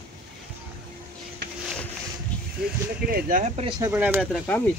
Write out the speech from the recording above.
एक लकड़ी जा है, प्रेशर बना में तेरा काम नहीं।